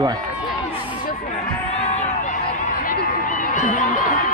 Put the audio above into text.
One.